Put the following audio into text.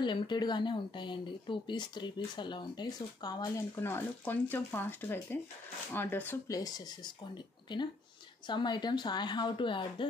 లిమిటెడ్గానే ఉంటాయండి, 2 piece 3 piece అలా ఉంటాయి. సో కావాలి అనుకున్న వాళ్ళు కొంచెం ఫాస్ట్గా అయితే ఆర్డర్స్ ప్లేస్ చేసేసుకోండి, ఓకేనా. Some items I have to add the.